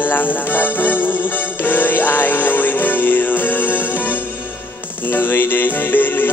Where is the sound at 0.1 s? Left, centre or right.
Left.